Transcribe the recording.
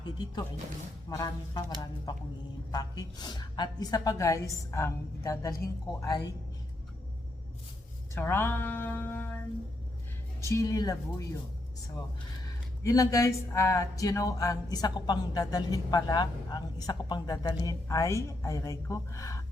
Dito, ayun, oh, marami pa akong i-impake. At isa pa guys, ang dadalhin ko ay Taran! Chili labuyo. So, yun lang guys. At ang isa ko pang dadalhin pala, ang isa ko pang dadalhin ay Rayko.